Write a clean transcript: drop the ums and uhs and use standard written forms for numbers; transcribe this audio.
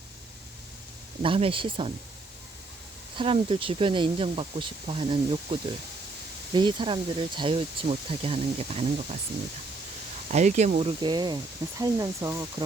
남의 시선, 사람들 주변에 인정받고 싶어하는 욕구들이 사람들을 자유롭지 못하게 하는 게 많은 것 같습니다. 알게 모르게 그냥 살면서 그런.